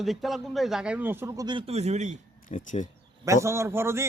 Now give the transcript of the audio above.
দেইখতা লাইগ্গুন দে এই জাগা নসরুদ্দিনত্তু বেচি ফেলি। আচ্ছা। বেচনর ফরদি।